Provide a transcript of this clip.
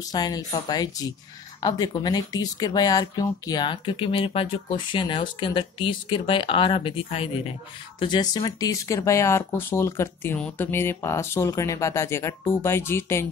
Sine alpha by g। अब देखो मैंने T square by are क्यों किया, क्योंकि मेरे पास जो क्वेश्चन है उसके अंदर T square by are हमें दिखाई दे रहा है। तो जैसे मैं T square by are को सोल्व करती हूँ तो मेरे पास सोल्व करने के बाद आ जाएगा 2 by g.